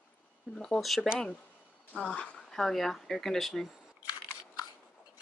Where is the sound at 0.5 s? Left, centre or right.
Centre.